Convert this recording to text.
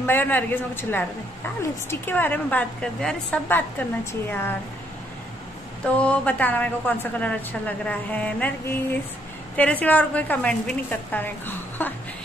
भाई और नरगिस में चिल्ला रहे थे यार, लिपस्टिक के बारे में बात करते हैं, अरे सब बात करना चाहिए यार। तो बताना मेरे को कौन सा कलर अच्छा लग रहा है। नरगिस तेरे सिवा और कोई कमेंट भी नहीं करता मेरे को।